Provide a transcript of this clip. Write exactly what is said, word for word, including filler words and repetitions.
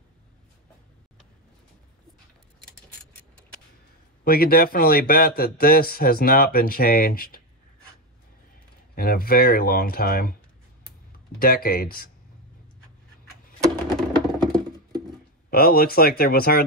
We can definitely bet that this has not been changed in a very long time. Decades. Well, it looks like there was hardly